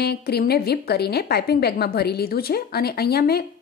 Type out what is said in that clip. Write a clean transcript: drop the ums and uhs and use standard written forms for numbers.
ક્રીમને whip કરીને piping બેગમાં ભરી લીધું છે અને અહીંયા મેં